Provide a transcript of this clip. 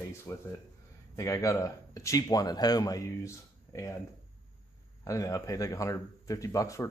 Case with it. Like I got a cheap one at home I use, and I don't know, I paid like 150 bucks for it.